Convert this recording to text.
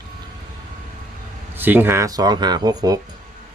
สิงหา2566